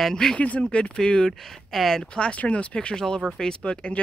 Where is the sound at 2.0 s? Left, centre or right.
Left.